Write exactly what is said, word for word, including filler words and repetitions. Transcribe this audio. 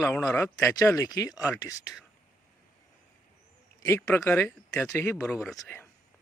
लावणारा त्याच्या लेखी आर्टिस्ट. एक प्रकारे त्याचेही बरोबरच आहे.